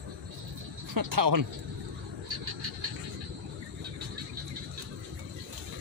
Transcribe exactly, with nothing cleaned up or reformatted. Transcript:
That one.